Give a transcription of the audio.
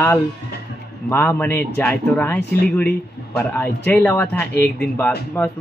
माँ मने जाए तो रहा है सिलीगुड़ी पर आज चल आवा था एक दिन बाद। बस।